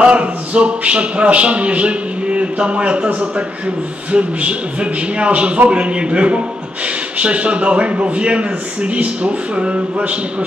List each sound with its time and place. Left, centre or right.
0.0 s a man's voice: right